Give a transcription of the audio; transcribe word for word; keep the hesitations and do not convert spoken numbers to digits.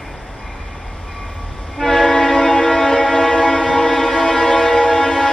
(no speech)